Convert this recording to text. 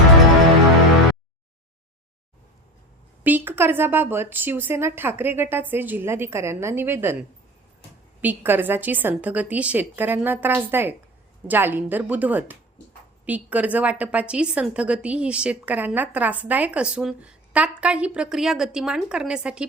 पीक कर्जाबाबत शिवसेना ठाकरे गटाचे जिल्हाधिकाऱ्यांना निवेदन. पीक कर्जाची संथगती शेतकऱ्यांना त्रासदायक, जालिंदर बुधवत. पीक कर्ज वाटपाची संथगती ही शेतकऱ्यांना त्रासदायक असून तात्काळ ही प्रक्रिया गतिमान करण्यासाठी.